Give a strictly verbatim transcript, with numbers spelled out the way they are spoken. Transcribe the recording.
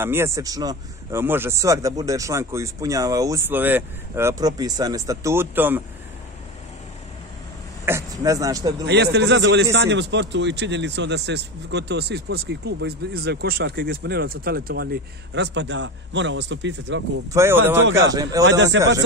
Mjesečno. Može svak da bude član koji ispunjava uslove propisane statutom. Eto, ne znam šta bi drugo A jeste li rekao. Mislim, zadovoljni stanjem u sportu i činjenicom da se gotovo svi sportski klubovi izuzev košarke gdje smo nevjerojatno talentovani raspada? Moramo vas to pitati ovako. Pa evo da vam kažem, evo da vam kažem.